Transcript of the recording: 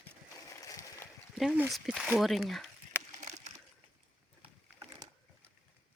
Прямо з-під кореня.